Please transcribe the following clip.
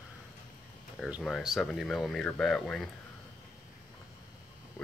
There's my 70mm batwing.